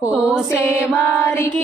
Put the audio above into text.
కోసేవారికి.